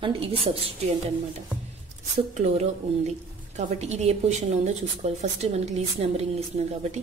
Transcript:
And ఇది substituent అనమాట. So chloro ఉంది కాబట్టి ఇది ఏ పొజిషన్లో ఉందో చూసుకోవాలి. ఫస్ట్ మనకి లీస్ట్ నెంబరింగ్ ఇస్తున్నాం కాబట్టి.